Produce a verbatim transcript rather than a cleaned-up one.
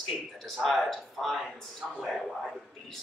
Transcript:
Escape the desire to find somewhere where I could be.